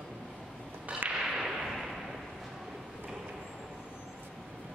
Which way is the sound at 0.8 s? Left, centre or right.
Right.